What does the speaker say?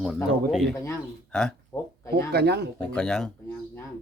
หมด เก้า ปี หกก็ยัง ฮะ หกก็ หกก็ยัง หกก็ยัง หกก็ยังยัง